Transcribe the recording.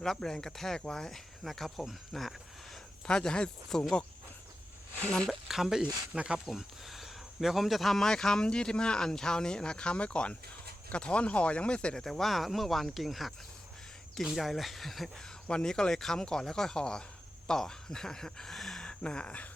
รับแรงกระแทกไว้นะครับผมนะ ถ้าจะให้สูงก็ นั้นค้ำไปอีกนะครับผม เดี๋ยวผมจะทำไม้ค้ำ25 อันเช้านี้นะค้ำไว้ก่อน กระท้อนห่อยังไม่เสร็จแต่ว่าเมื่อวานกิ่งหัก กิ่งใหญ่เลย วันนี้ก็เลยค้ำก่อนแล้วก็ห่อต่อนะ